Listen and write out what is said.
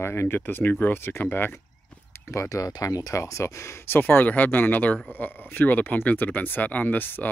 and get this new growth to come back. But time will tell. So far there have been a few other pumpkins that have been set on this